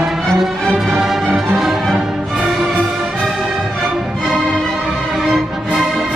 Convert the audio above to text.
(no speech)